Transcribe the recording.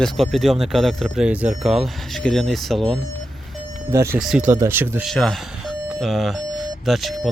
Склопідйомника, електропривід дзеркал, шкіряний салон, датчик світла, датчик доща, датчик.